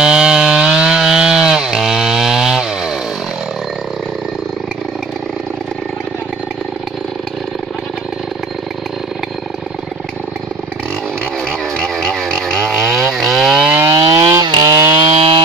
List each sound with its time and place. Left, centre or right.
0.0 s chainsaw: centre
11.4 s chainsaw: centre
13.7 s chainsaw: right